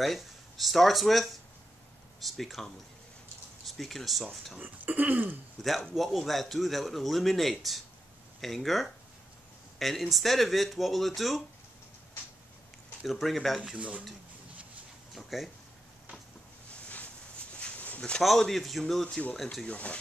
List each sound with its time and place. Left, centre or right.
0.0 s speech: centre
4.6 s a sound: right
5.6 s speech: centre
13.0 s speech: centre
13.7 s speech: right
15.1 s speech: centre
17.6 s a sound: left
18.2 s speech: centre
19.7 s speech: left